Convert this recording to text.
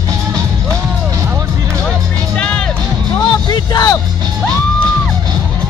I want Peter. Go, Peter! Go, Peter!